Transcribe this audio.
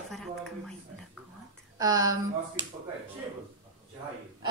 Vă arăt că mai plăcut.